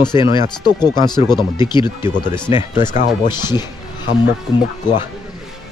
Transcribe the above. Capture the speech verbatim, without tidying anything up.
製のやつと交換することもできるっていうことですね。どうですか、おぼしハンモックモックは。